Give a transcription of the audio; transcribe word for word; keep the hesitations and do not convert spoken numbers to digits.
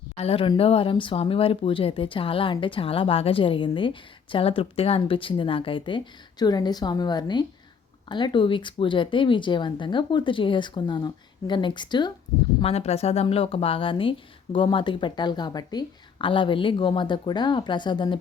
అలా రెండో వారం స్వామివారి పూజ అయితే చాలా అంటే చాలా బాగా జరిగింది. చాలా తృప్తిగా అనిపించింది నాకైతే. చూడండి స్వామివారిని. అలా టూ వీక్స్ పూజ అయితే విజయవంతంగా పూర్తి చేసేసుకున్నాను. ఇంకా నెక్స్ట్ మన ప్రసాదంలో ఒక భాగాన్ని గోమాతకి పెట్టాలి కాబట్టి అలా వెళ్ళి గోమాత కూడా ఆ ప్రసాదాన్ని.